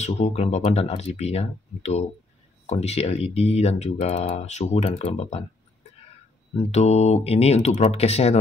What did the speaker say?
Suhu, kelembaban, dan RGB-nya untuk kondisi LED dan juga suhu dan kelembaban. Untuk ini untuk broadcast-nya.